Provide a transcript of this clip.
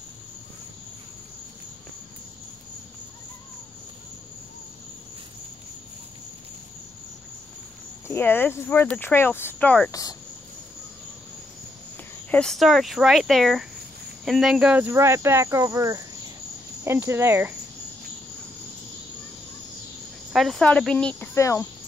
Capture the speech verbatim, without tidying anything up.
Yeah, this is where the trail starts. It starts right there and then goes right back over into there. I just thought it'd be neat to film.